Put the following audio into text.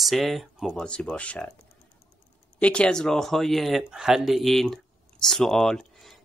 3 موازی باشد. یکی از راه های حل این سوال.